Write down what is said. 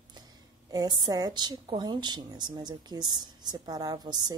É 7 correntinhas, mas eu quis separar vocês.